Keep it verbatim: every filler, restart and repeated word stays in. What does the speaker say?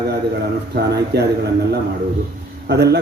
ಯಾಗಾದಿಗಳ ಅನುಷ್ಠಾನ ಇತ್ಯಾದಿಗಳನ್ನೆಲ್ಲ ಮಾಡುವುದು ಅದೆಲ್ಲ.